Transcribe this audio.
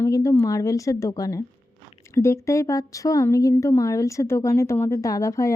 আমি কিন্তু মার্বেলসের দোকানে, দেখতেই পাচ্ছ আমি কিন্তু মার্বেলসের দোকানে তোমাদের দাদাভাই।